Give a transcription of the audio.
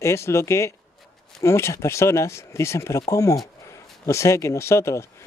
Es lo que muchas personas dicen, pero ¿cómo? O sea que nosotros,